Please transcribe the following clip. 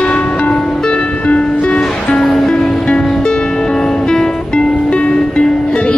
Hari